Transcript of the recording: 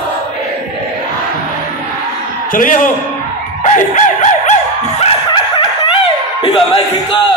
¡Chale, viejo! ¡Viva México!